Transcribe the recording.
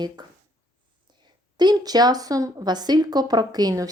Тим часом Василько прокинувся.